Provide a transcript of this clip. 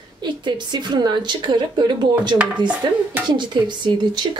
İlk tepsiyi fırından çıkarıp böyle borcama dizdim. İkinci tepsiyi de çıkarıp.